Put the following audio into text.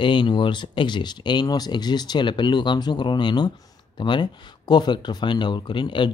A inverse exist. A inverse exist છે એટલે પહેલું કામ શું કરવાનું? એનું તમારે cofactor find out કરીને.